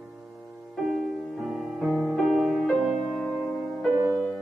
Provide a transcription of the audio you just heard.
(no speech)